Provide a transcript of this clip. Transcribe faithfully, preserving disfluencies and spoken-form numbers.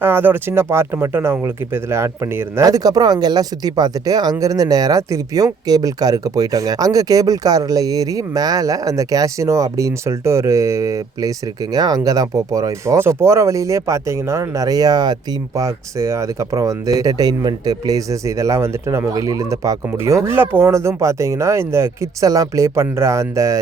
அதோட சின்ன பார்ட் மட்டும் நான் உங்களுக்கு இப்போ இதில் ஆட் பண்ணியிருந்தேன். அதுக்கப்புறம் அங்கெல்லாம் சுற்றி பார்த்துட்டு அங்கேருந்து நேராக திருப்பியும் கேபிள் காருக்கு போயிட்டோங்க. அங்கே கேபிள் காரில் ஏறி மேலே அந்த கேசினோ அப்படின்னு சொல்லிட்டு ஒரு பிளேஸ் இருக்குங்க. அங்கே தான் போக போகிறோம் இப்போ. ஸோ போகிற வழியிலே பார்த்தீங்கன்னா நிறையா தீம் பார்க்ஸு, அதுக்கப்புறம் வந்து என்டர்டெயின்மெண்ட்டு பிளேசஸ் இதெல்லாம் வந்துட்டு நம்ம வெளியிலேருந்து பார்க்க முடியும். உள்ளே போனதும் பார்த்தீங்கன்னா இந்த கிட்ஸ் எல்லாம் ப்ளே பண்ணுற அந்த